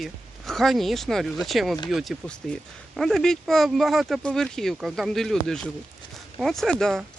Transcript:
Конечно, говорю, зачем вы бьете пустые? Надо бить по багатоповерхівкам, там, де люди живуть. Оце да.